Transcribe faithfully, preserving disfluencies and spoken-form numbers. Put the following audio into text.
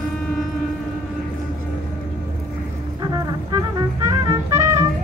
(no speech)